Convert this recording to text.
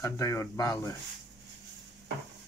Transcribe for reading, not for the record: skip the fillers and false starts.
Отдает баллы.